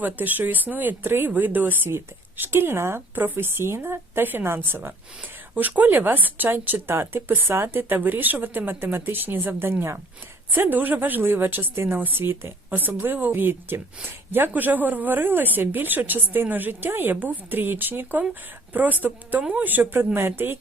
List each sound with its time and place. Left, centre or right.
0.0 s a woman's voice: right